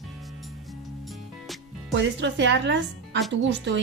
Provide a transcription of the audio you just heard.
Puedes trocearlas a tu gusto.